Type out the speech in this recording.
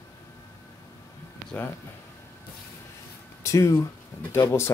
Is that? Two double-sided.